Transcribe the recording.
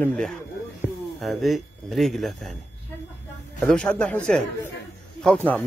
مليحة، هذه مريقله ثاني. هذا واش عندنا حسين خوتنا.